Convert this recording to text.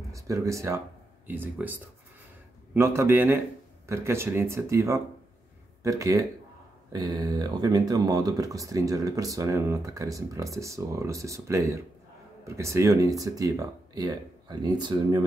Spero che sia easy questo. Nota bene perché c'è l'iniziativa, perché ovviamente è un modo per costringere le persone a non attaccare sempre lo stesso player. Perché se io ho l'iniziativa e all'inizio del mio